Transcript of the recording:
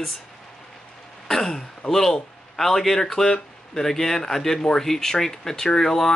A little alligator clip that again I did more heat shrink material on.